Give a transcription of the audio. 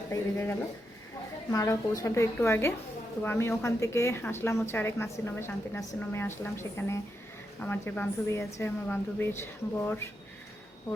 বেজে গেল। মারাও পৌঁছালো একটু আগে। তো আমি ওখান থেকে আসলাম হচ্ছে আরেক নার্সিংহোমে, শান্তি নার্সিংহোমে আসলাম। সেখানে আমার যে বান্ধবী আছে, আমার বান্ধবীর বর, ওর